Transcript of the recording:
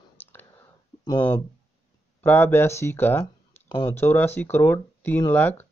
प्राब्यासीका 84 crore 3 lakh.